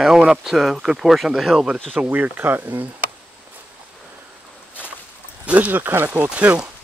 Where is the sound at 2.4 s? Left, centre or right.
Right.